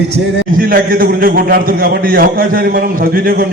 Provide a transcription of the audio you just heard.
బీసీల ఐక్యత గురించి కొట్లాడుతున్నారు కాబట్టి ఈ అవకాశాన్ని మనం సద్వినియోగం.